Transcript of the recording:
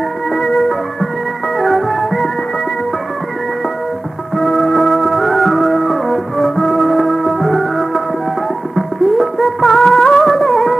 हीच पावले.